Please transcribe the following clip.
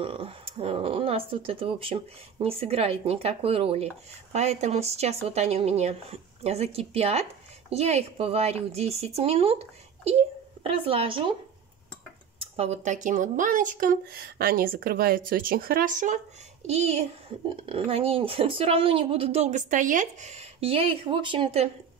У нас тут это, в общем, не сыграет никакой роли. Поэтому сейчас вот они у меня закипят. Я их поварю 10 минут и разложу по вот таким вот баночкам. Они закрываются очень хорошо. И они все равно не будут долго стоять. Я их, в общем-то,